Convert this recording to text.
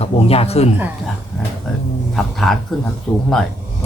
ครับองค์ย่าขึ้น ค่ะ จ้ะ ทำฐานขึ้นทำสูงหน่อย